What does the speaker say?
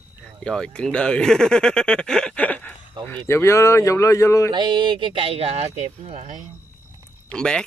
Rồi cứng đơ. Dục vô luôn, dục luôn, vô luôn. Lấy cái cây gà kẹp nó lại. Bé.